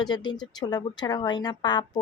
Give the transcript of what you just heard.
রোজার দিন তো ছোলা বুট ছাড়া হয় না, পাঁপড়।